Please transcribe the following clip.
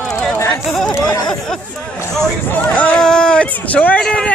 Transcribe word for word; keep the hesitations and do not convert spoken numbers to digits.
Oh, it's Jordan.